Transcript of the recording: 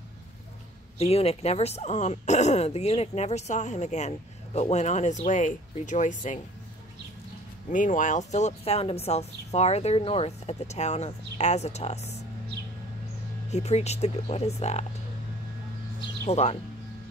The eunuch never saw him again, but went on his way rejoicing. Meanwhile, Philip found himself farther north at the town of Azotus. He preached the... What is that? Hold on.